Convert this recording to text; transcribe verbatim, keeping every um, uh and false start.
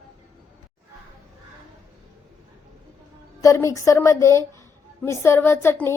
तर मिक्सरमध्ये मी सर्व चटणी.